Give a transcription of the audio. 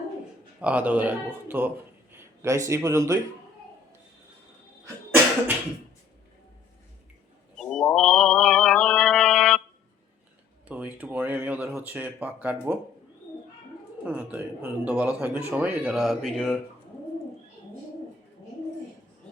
আলাদা করে রাখবো। তো গাইস, এই পর্যন্তই। তো একটু পরে আমি ওদের হচ্ছে পাক কাটবো। হ্যাঁ, তো এই পর্যন্ত ভালো থাকবেন সবাই। যারা ভিডিও।